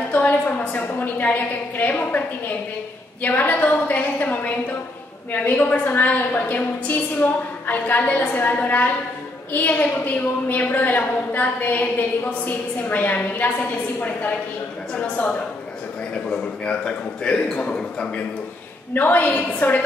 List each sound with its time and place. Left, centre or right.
0.1 s a woman's voice: left
15.0 s a woman's voice: left
18.9 s a woman's voice: left